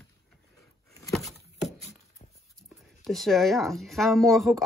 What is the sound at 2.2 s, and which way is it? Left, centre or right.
Dog, left.